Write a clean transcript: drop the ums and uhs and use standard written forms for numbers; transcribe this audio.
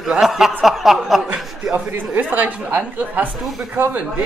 Du hast jetzt, auch für diesen österreichischen Angriff hast du bekommen.